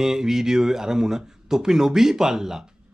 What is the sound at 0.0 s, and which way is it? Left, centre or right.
Speech, centre.